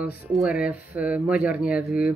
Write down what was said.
Az ORF magyar nyelvű.